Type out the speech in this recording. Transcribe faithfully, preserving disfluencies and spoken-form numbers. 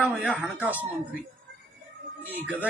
ಸಿದ್ದರಾಮಯ್ಯ ಹಣಕಾಸು ಮಂತ್ರಿ. ಈ ಗದಗ.